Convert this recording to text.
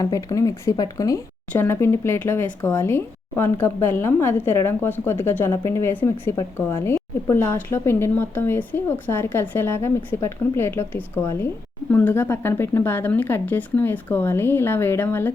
పెట్టుకుని మిక్సీ పట్టుకుని జొన్నపిండి ప్లేట్లో వేసుకోవాలి. 1 కప్ బెల్లం, అది తిరగడం కోసం కొద్దిగా జొన్నపిండి వేసి మిక్సీ పట్టుకోవాలి. ఇప్పుడు లాస్ట్లో పిండిని మొత్తం వేసి ఒకసారి కలిసేలాగా మిక్సీ పట్టుకుని ప్లేట్లోకి తీసుకోవాలి. ముందుగా పక్కన పెట్టిన బాదంని కట్ చేసుకుని వేసుకోవాలి. ఇలా వేయడం వల్ల